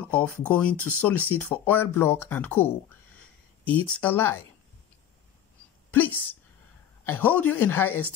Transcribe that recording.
Of going to solicit for oil block and coal. It's a lie. Please, I hold you in high esteem.